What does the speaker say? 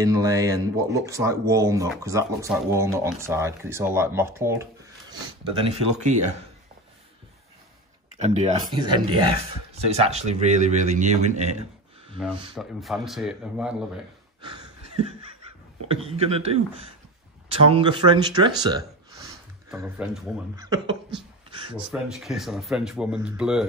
Inlay and what looks like walnut, because that looks like walnut on side, because it's all like mottled. But then if you look here, MDF. It's MDF. So it's actually really, really new, isn't it? No, don't even fancy it. Never mind, love it. What are you going to do? Tonga French dresser? Tonga French woman. A French kiss on a French woman's blur.